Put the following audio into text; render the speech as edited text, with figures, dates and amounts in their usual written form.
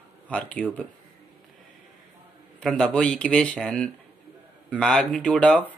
R cube. From the above equation, magnitude of